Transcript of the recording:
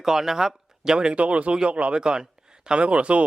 ก่อนนะครับ ยังไม่ถึงตัวคู่ต่อสู้โยกหลอกไปก่อนทำให้คู่ต่อสู้